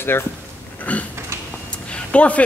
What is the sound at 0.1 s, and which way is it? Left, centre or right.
Speech, left.